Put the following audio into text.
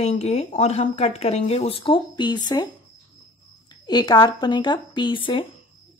लेंगे और हम कट करेंगे उसको P से, एक आर्क बनेगा P से।